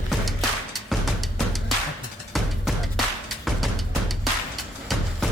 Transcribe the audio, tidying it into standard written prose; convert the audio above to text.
(no speech)